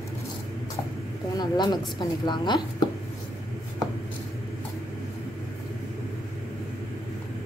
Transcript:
இப்போ நல்லா மிக்ஸ் பண்ணிக்கலாங்க.